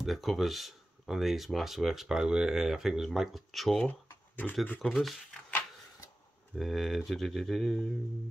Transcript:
The covers on these Masterworks, by the way, I think it was Michael Chaw who did the covers.